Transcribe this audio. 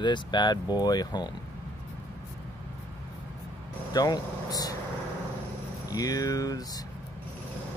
This bad boy home. Don't use.